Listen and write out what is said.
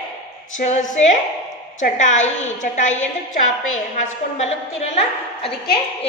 ಛ ಸೆ ಚಟಾಯಿ. ಚಟಾಯಿ ಅಂದ್ರೆ ಚಾಪೆ, ಹಾಸ್ಕೊಂಡು ಮಲಗ್ತಿರಲ್ಲ ಅದಕ್ಕೆ.